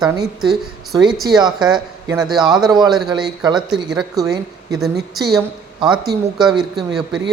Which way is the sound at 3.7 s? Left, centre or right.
Centre.